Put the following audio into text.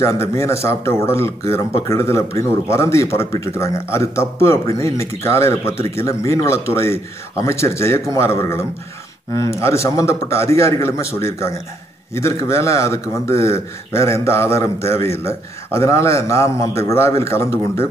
அந்த மீனை சாப்பிட்ட உடலுக்கு ரொம்ப கெடுதல் அப்படின்னு ஒரு வதந்தியை பரப்பிட்டு இருக்கிறாங்க. அது தப்பு அப்படின்னு இன்னைக்கு காலையில் பத்திரிகையில் மீன்வளத்துறை அமைச்சர் ஜெயக்குமார் அவர்களும் அது சம்பந்தப்பட்ட அதிகாரிகளுமே சொல்லியிருக்காங்க. இதற்கு மேலே அதுக்கு வேற எந்த ஆதாரம் தேவையில்லை. அதனால நாம் அந்த விழாவில் கலந்து கொண்டு.